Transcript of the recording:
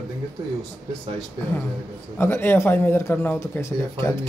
देंगे तो ये उस पे साइज पे आ जाएगा सर। अगर AFI major करना हो तो कैसे क्या?